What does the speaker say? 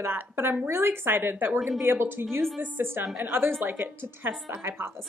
That, but I'm really excited that we're going to be able to use this system and others like it to test that hypothesis.